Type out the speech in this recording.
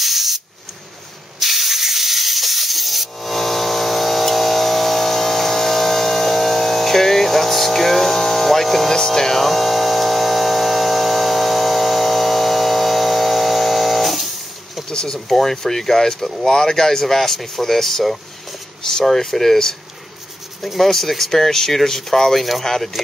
Okay, that's good. Wiping this down. Hope this isn't boring for you guys, but a lot of guys have asked me for this, so sorry if it is. I think most of the experienced shooters probably know how to do